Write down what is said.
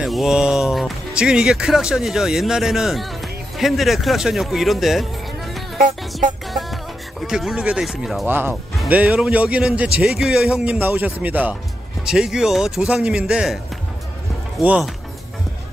와, 지금 이게 크락션이죠. 옛날에는 핸들에 크락션이었고 이런데 이렇게 누르게 돼 있습니다. 와우. 네, 여러분 여기는 이제 재규여 형님 나오셨습니다. 재규여 조상님인데, 와.